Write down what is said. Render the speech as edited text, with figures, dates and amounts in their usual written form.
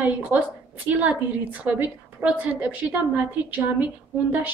იყოს წილადი რიცხვებით პროცენტებში და მათი ჯამი უნდა.